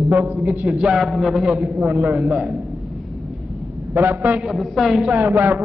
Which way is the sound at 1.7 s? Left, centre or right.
Right.